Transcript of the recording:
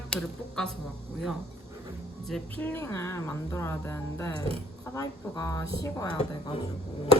를 볶아서 왔고요. 이제 filling을 만들어야 되는데 카다이프가 식어야 돼가지고.